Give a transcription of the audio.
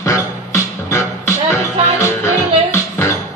Serpentine in 3 loops.